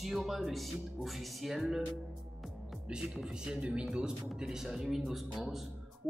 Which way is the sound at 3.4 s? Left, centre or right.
Right.